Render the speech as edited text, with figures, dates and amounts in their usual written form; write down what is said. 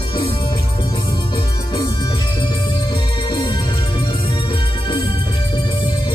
(no speech)